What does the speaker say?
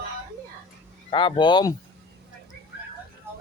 ครับผม